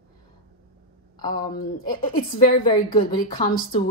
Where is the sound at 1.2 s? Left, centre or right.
Centre.